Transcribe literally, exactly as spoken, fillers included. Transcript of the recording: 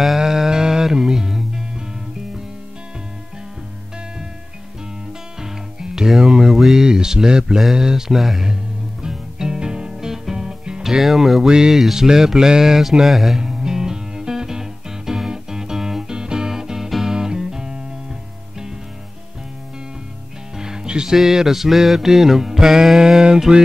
Lie to me. Tell me where you slept last night. Tell me where you slept last night. She said I slept in the pines.